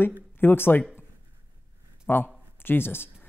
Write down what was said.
He looks like, well, Jesus.